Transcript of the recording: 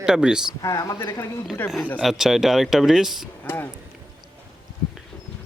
একটা ব্রিজ। হ্যাঁ, আমাদের এখানে কিন্তু দুটা ব্রিজ আছে। আচ্ছা, এটা আরেকটা ব্রিজ। হ্যাঁ।